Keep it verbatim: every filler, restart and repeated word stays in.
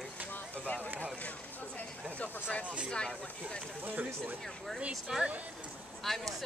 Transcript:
About um, So for graphic design, I want you guys to focus in here. Where do we start? I would